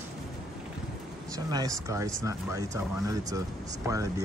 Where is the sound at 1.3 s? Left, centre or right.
Centre.